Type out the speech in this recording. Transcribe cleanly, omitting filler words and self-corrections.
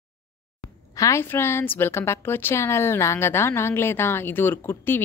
Hi friends, welcome back to our channel. நாங்கள் தான், நாங்களே தான். இது ஒரு குட்டி.